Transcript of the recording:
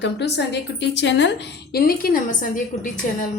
Welcome to Sandhya Kutty channel. இன்றைக்கி நம்ம சந்தியா குட்டி சேனல்.